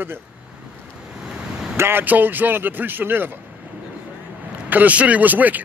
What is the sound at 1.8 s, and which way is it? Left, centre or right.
Speech, right.